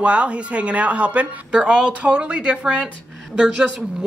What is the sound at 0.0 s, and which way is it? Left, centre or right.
Speech, centre.